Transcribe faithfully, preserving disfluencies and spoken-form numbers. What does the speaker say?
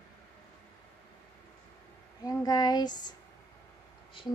Ayan guys.